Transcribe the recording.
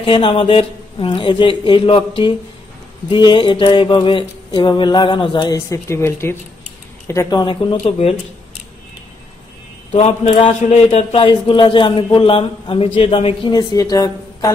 দেখেন আমাদের এই যে এই লকটি দিয়ে এটা এভাবে এভাবে লাগানো যায় এই সেফটি বেল্টটির। এটা একটা অনেক উন্নত বেল্ট। তো আপনারা আসলে এটার প্রাইসগুলো যে আমি বললাম, আমি যে দামে কিনেছি এটা।